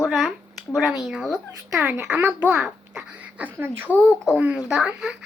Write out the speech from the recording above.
Buram Enoğlu 3 tane ama bu hafta aslında çok oldu ama.